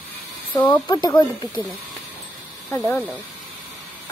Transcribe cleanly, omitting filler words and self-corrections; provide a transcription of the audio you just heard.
സോപ്പിട്ട് കൊതിപ്പിക്കുന്നു. കണ്ടോ കണ്ടോ.